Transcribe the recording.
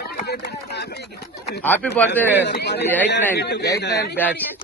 Happy birthday 89 89 batch.